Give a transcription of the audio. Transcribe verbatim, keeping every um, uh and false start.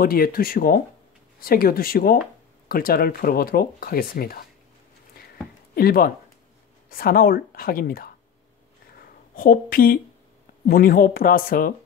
머리에 두시고 새겨두시고 글자를 풀어보도록 하겠습니다. 일 번 사나울 학입니다. 호피 무니호 플러스.